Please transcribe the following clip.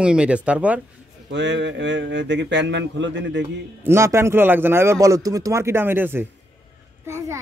মেরেছে। তারপর দেখি প্যান ম্যান খুলো দিনই দেখি। না, প্যান খোলা লাগছে না। এবার বলো তুমি, তোমার কিটা মেরেছে?